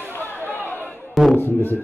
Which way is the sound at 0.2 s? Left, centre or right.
Left.